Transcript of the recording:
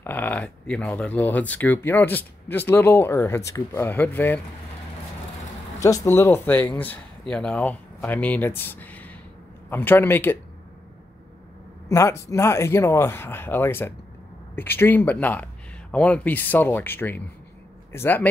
You know, the little hood scoop, you know, just little, or hood scoop, hood vent, just the little things, you know. I mean, I'm trying to make it not, you know, like I said, extreme, but not. I want it to be subtle extreme. Is that